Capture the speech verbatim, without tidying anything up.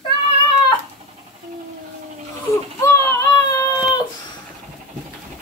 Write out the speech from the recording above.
Ah! Oh!